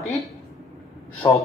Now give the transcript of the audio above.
It.